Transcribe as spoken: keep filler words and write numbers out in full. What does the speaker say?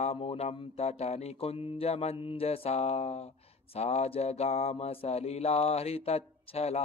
यामुनं तटनिकुञ्जमञ्जसा सा जगाम सलिलाहृतच्छला।